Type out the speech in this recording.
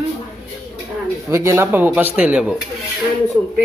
Bikin apa, Bu? Pastel ya, Bu? Anu, sumpit.